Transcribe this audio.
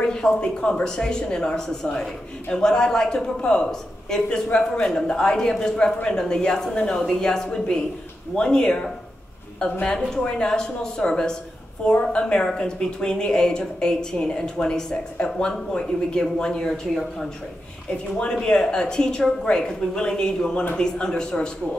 Healthy conversation in our society. And what I'd like to propose, if this referendum, the idea of this referendum, the yes and the no, the yes would be 1 year of mandatory national service for Americans between the age of 18 and 26. At one point, you would give 1 year to your country. If you want to be a teacher, great, because we really need you in one of these underserved schools.